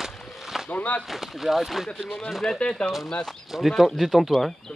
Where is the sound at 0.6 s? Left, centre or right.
Left.